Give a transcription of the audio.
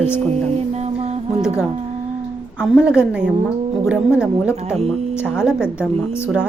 తెలుసుకుందాం. ముందుగా అమ్మల గన్నయమ్మ, ముగురమ్మల మూలపుటమ్మ, చాలా పెద్దమ్మ, సురా.